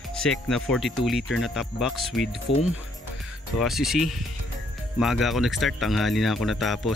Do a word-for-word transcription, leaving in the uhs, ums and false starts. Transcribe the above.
S E C na forty-two liter na top box with foam. So as you see, maaga ako nag-start, tanghali na ako natapos.